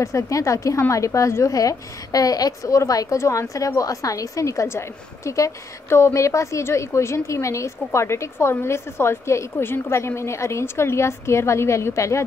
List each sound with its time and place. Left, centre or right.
0.0 s a woman's voice: left